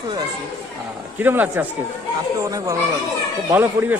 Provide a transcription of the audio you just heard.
আসি। কিরম লাগছে আজকে? আজকে অনেক ভালো লাগে। খুব ভালো পরিবেশ।